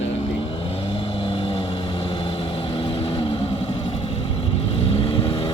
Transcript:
Nanti.